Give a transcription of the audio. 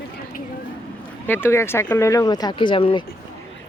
હેતુ કે એક સાયકલ લઈ લઉં, મેં થાકી જામ નહીં.